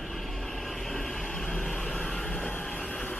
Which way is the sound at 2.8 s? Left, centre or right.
Left.